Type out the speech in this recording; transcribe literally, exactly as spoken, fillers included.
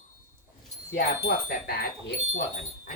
เสียพวกสตาร์เทคพวกอัน